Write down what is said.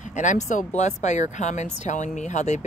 And I'm so blessed by your comments telling me how they've